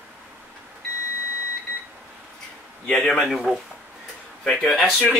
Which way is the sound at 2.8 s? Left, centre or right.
Centre.